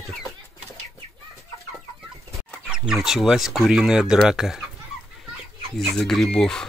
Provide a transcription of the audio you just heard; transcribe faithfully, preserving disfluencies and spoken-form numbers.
Началась куриная драка из-за грибов.